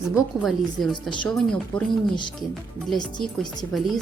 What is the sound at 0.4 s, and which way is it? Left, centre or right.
Speech, centre.